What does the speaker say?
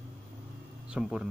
Sempurna.